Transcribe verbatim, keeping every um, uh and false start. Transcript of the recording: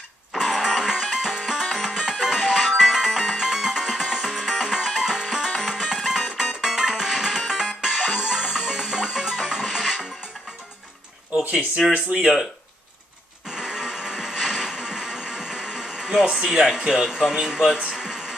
Okay, seriously, uh, you all see that uh, coming, but...